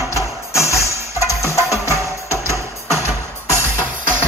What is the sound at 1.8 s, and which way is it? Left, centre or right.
Music, right.